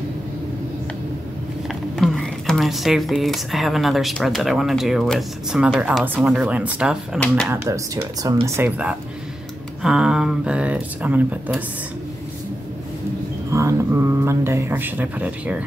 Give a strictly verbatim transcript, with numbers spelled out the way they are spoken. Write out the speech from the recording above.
All right, I'm gonna save these. I have another spread that I wanna do with some other Alice in Wonderland stuff, and I'm gonna add those to it. So I'm gonna save that. Um, but I'm gonna put this on Monday, or should I put it here?